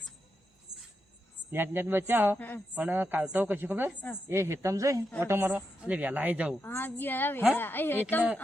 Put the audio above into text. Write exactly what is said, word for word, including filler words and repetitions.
Net net બચાવો. પણ કાલ તો કશું ખબર, એ હેતમ જોઈ ઓટો મારવા એટલે વહેલા આવી જવું. હા, વહેલા વહેલા. એટલે.